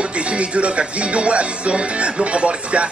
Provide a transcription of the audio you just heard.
모르게 힘이 들어가기도 했어. 녹아버린.